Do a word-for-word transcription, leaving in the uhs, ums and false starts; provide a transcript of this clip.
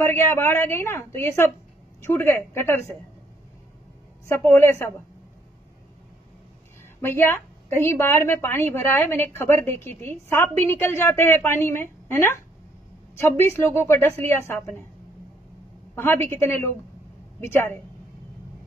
भर गया, बाढ़ आ गई ना, तो ये सब छूट गए गटर से, सपोले सब। भैया कहीं बाढ़ में पानी भरा है, मैंने खबर देखी थी, सांप भी निकल जाते हैं पानी में, है ना। छब्बीस लोगों को डस लिया सांप ने, वहां भी कितने लोग बेचारे।